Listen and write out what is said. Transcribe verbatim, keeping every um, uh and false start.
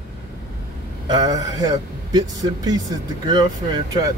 I have bits and pieces the girlfriend tried.